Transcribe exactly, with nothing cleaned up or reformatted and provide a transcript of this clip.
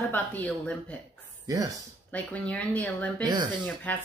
About the Olympics? Yes. Like when you're in the Olympics Yes. and you're passing.